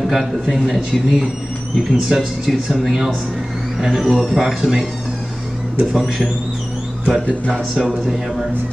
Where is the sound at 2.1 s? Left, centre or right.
Centre.